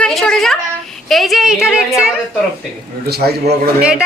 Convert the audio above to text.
সরে যা। এই যে এইটা দেখছেন, আমাদের তরফ থেকে। একটু সাইজ বড় করে দেওয়া। এটা।